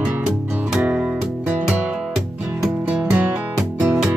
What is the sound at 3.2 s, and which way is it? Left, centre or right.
Music, right.